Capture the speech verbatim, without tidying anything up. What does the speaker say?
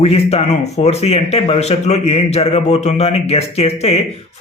ఊహిస్తాను. Foresee అంటే భవిష్యత్తులో ఏం జరగబోతుందో అని గెస్ చేస్తే.